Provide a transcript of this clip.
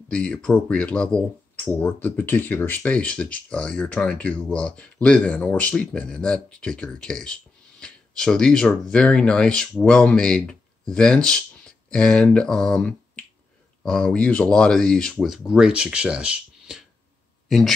the appropriate level for the particular space that you're trying to live in or sleep in, in that particular case. So these are very nice, well-made vents, and we use a lot of these with great success. In